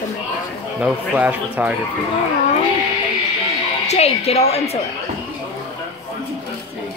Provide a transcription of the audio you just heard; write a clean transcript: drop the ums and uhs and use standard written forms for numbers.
No flash photography. Jade, get all into it.